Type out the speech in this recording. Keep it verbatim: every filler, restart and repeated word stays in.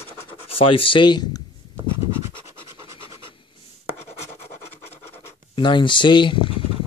five C, nine C.